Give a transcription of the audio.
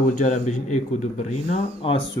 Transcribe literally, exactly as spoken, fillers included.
أول جارة بيجن ايكو دو برينا آسو.